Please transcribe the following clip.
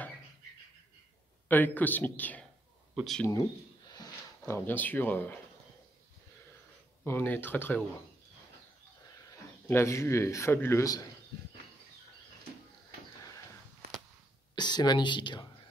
Œil cosmique au-dessus de nous. Alors bien sûr, on est très très haut. La vue est fabuleuse. C'est magnifique, hein.